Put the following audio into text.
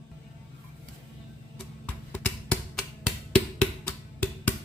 (no speech)